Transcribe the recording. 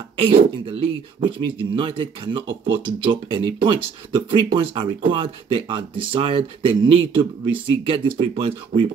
Eighth in the league, which means United cannot afford to drop any points. The 3 points are required, they are desired, they need to get these 3 points. We